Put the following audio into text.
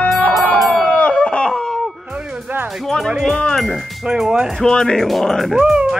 How many was that? Like 21. 21? 21. Woo!